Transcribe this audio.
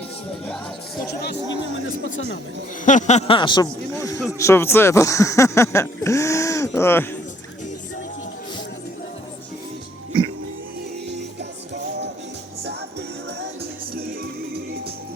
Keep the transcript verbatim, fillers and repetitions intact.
Хоч раз зніми мене з пацанами. Ха, щоб, щоб це. Ой.